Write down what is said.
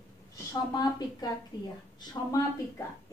সমাপিকা ক্রিয়া, সমাপিকা।